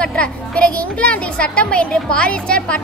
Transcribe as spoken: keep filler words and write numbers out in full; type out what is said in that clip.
கற்றார். பிறகு இங்கிலாந்தில் சட்டம் பயின்று பாரிஸ்டர்.